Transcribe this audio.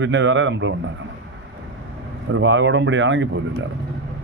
പിന്നെ വേറെ നമ്മൾ ഉണ്ടാക്കണം. ഒരു ഭാഗ ഉടമ്പടിയാണെങ്കിൽ പോലും ഇല്ല.